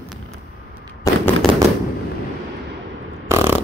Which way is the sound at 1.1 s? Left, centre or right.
Centre.